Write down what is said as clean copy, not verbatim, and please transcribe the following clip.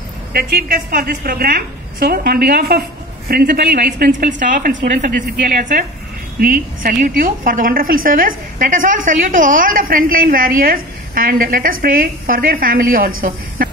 The chief guest for this program. So on behalf of principal, vice principal, staff and students of this Vidyalaya, sir, we salute you for the wonderful service. Let us all salute to all the frontline warriors and let us pray for their family also.